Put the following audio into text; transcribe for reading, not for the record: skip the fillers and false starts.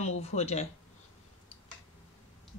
Move हो जाए।